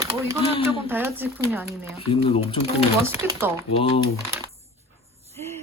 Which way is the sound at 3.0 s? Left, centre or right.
Centre.